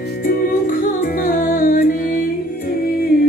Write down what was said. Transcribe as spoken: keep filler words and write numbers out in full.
মুখ পানে।